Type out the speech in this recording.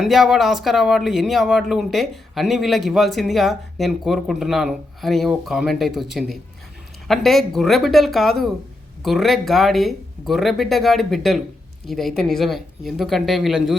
Nandi award, Oscar అవార్డులు ఎన్ని అవార్డులు ఉంటే అన్నీ వీళ్ళకి ఇవ్వాల్సిందిగా నేను కోరుకుంటున్నాను అని ఒక కామెంట్ అయితే వచ్చింది. అంటే గొర్రె బిడ్డలు కాదు, గొర్రె గాడి, గొర్రె బిడ్డ గాడి బిడ్డలు. ఇదైతే నిజమే. ఎందుకంటే వీళ్ళని చూసి.